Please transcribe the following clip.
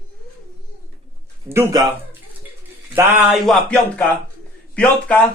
Długa. Daj łap, piątka. Piątka.